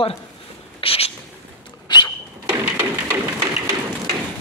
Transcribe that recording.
Var.